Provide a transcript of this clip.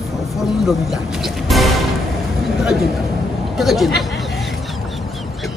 Forme dɔ b'i la. Tɛgɛ jeni, tɛgɛ jeni.